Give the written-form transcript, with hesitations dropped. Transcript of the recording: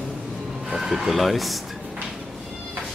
Hospitalized.